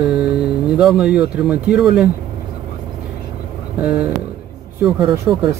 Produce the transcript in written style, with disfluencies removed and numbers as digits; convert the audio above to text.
Недавно ее отремонтировали. Все хорошо, красиво.